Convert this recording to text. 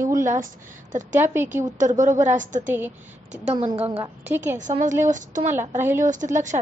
उल्हास. तर त्यापैकी उत्तर बरोबर असतं ते दमनगंगा. ठीक आहे, समजले व्यवस्थित तुम्हाला? राहील व्यवस्थित लक्षात?